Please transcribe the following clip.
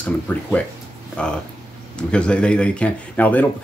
Coming pretty quick because they can. Now,